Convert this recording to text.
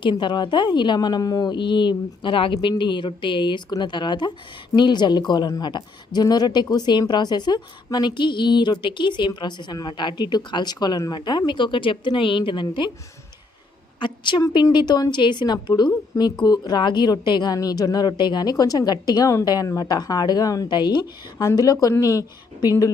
తర్వాత ఇలా మనము ఈ రాగి పిండి రొట్టె వేసుకున్న తర్వాత నీళ్ళు చల్లుకోవాలన్నమాట. జొన్న రొట్టెకు సేమ్ ప్రాసెస్, మనకి ఈ రొట్టెకి సేమ్ ప్రాసెస్ అనమాట. అటు ఇటు కాల్చుకోవాలన్నమాట. మీకు ఒకటి చెప్తున్నా ఏంటిదంటే, అచ్చం పిండితో చేసినప్పుడు మీకు రాగి రొట్టె కానీ జొన్న రొట్టె కానీ కొంచెం గట్టిగా ఉంటాయి అన్నమాట, హార్డ్గా ఉంటాయి. అందులో కొన్ని పిండులు.